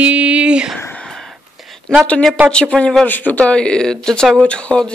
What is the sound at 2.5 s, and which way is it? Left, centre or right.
Speech, centre.